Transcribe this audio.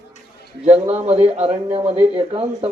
जंगलामध्ये, अरण्यामध्ये एकांत.